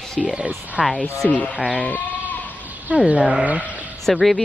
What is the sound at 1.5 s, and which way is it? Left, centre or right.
Speech, centre.